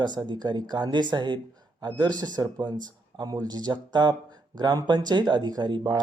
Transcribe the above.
विकास अधिकारी कांदे साहेब, आदर्श सरपंच अमोलजी जगताप, ग्रामपंचायत अधिकारी बाळा.